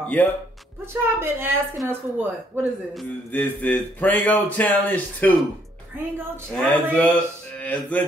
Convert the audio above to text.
Yep. But y'all been asking us for what? What is this? This is Pringle Challenge 2. Pringle Challenge. That's a